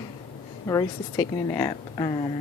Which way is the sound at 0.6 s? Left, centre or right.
Centre.